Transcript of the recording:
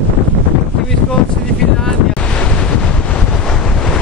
Ultimi scorci di Finlandia.